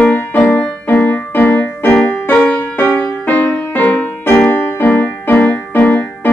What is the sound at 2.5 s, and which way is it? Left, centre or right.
Music, left.